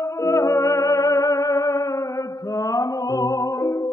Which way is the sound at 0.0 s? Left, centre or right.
Left.